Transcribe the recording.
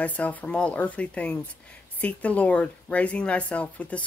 Thyself from all earthly things. Seek the Lord, raising thyself with the